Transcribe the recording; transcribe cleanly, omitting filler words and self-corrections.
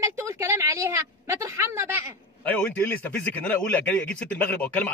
تقول كلام عليها، ما ترحمنا بقى. أيوه، وانت إيه اللي يستفزك ان أنا أقول أجيب سيره المغرب أو اتكلم؟